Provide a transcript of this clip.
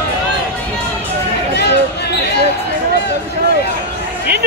That's it. That's it. Stand up. There we go.